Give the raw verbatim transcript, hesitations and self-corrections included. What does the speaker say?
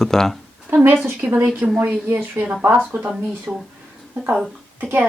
То та. Там мисочки великі мої є, що я на Пасху там місю. Я кажу, таке.